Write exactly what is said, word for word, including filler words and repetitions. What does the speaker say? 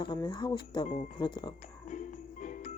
가면 하고 싶다고 그러더라고요.